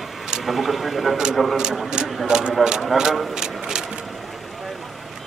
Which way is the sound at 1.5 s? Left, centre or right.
Centre.